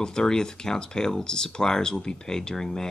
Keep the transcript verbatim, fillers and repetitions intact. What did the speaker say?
thirtieth. Accounts payable to suppliers will be paid during May.